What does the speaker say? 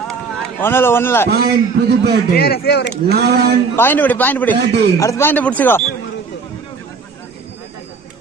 ஒண்ணுல ஒண்ணுல. Point Pudupettai. 11. Point பிடி, பாயிண்ட் பிடி. அடுத்த பாயிண்ட் பிடிச்சுக்கோ.